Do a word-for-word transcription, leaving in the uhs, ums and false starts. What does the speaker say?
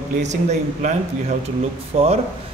Placing the implant, you have to look for.